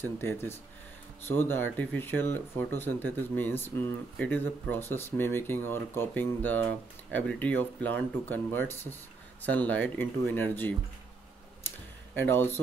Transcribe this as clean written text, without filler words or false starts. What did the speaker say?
Synthesis. So the artificial photosynthesis means it is a process mimicking or copying the ability of plant to convert sunlight into energy. And also